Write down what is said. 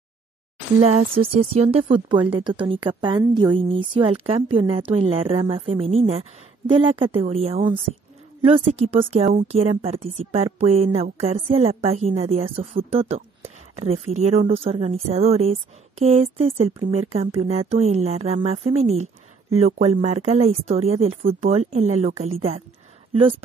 La Asociación de Fútbol de Totonicapán dio inicio al campeonato en la rama femenina de la categoría 11. Los equipos que aún quieran participar pueden abocarse a la página de Asofutoto. Refirieron los organizadores que este es el primer campeonato en la rama femenil, lo cual marca la historia del fútbol en la localidad. Los